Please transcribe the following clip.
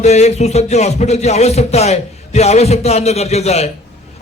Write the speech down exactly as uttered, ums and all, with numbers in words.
एक सुसज्ज हॉस्पिटलची आवश्यकता आहे, ती आवश्यकता आणणं गरजेचं आहे.